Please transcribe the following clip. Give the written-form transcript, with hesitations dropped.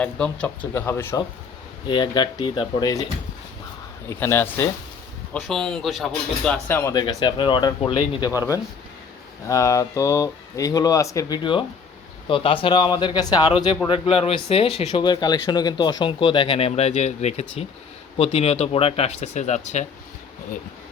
একদম চকচকে হবে সব। এই এক গাঁটটি, তারপরে এই যে এখানে আছে অসংখ্য সাফল কিন্তু আছে আমাদের কাছে, আপনারা অর্ডার করলেই নিতে পারবেন। তো এই হলো আজকের ভিডিও। তো তাছাড়াও আমাদের কাছে আরও যে প্রোডাক্টগুলো রয়েছে সেসবের কালেকশনও কিন্তু অসংখ্য দেখেন আমরা এই যে রেখেছি, প্রতিনিয়ত প্রোডাক্ট আসতেছে যাচ্ছে।